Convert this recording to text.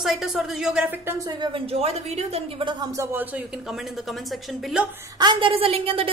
Glossitis or the geographic tongue. So if you have enjoyed the video, then give it a thumbs up. Also, you can comment in the comment section below, and there is a link in the